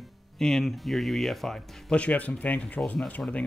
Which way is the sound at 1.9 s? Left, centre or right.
Centre.